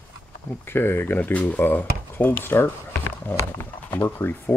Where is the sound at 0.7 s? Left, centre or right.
Left.